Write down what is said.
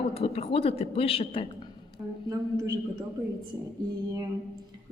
От ви приходите, пишете. Нам дуже подобається і.